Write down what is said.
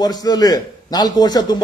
ವರ್ಷದಲ್ಲಿ 4 ವರ್ಷ ತುಂಬ.